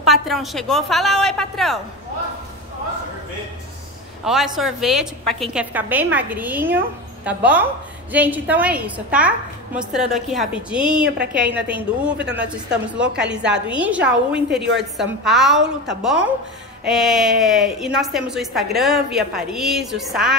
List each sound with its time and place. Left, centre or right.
0.0 s a woman's voice: centre
4.2 s a man's voice: centre
12.2 s a woman's voice: right
12.4 s a woman's voice: centre
14.6 s a woman's voice: right
15.0 s a woman's voice: centre